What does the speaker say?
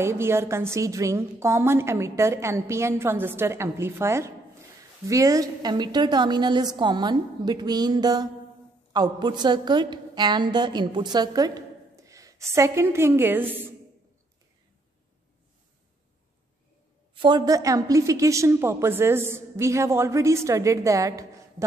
We are considering common emitter NPN transistor amplifier, where emitter terminal is common between the output circuit and the input circuit. Second thing is, for the amplification purposes, we have already studied that the